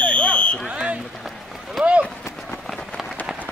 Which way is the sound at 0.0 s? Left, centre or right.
Left.